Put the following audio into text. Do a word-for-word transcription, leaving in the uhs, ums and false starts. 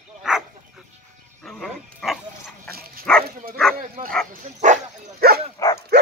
ماشي، ما دول. بس انت.